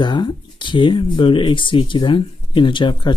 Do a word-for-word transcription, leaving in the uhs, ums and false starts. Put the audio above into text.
iki bölü eksi ikiden yine cevap kaç?